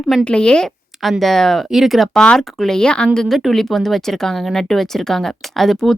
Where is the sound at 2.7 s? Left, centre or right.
Left.